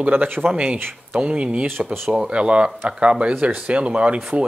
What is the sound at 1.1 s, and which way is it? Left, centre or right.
Speech, right.